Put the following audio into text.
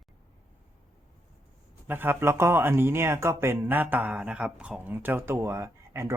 นะครับ แล้วก็อันนี้เนี่ยก็เป็นหน้าตานะครับของเจ้าตัว Android